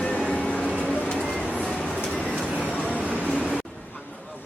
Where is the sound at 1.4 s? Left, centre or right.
Left.